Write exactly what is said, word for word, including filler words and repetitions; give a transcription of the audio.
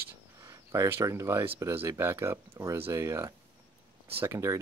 Fire starting device, but as a backup or as a uh, secondary.